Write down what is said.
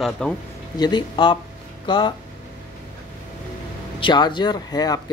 बताता हूँ, यदि आपका चार्जर है आपके।